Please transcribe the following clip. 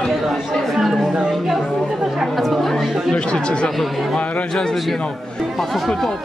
Ați făcut? Nu știu ce s-a făcut, mai aranjează din nou. A făcut o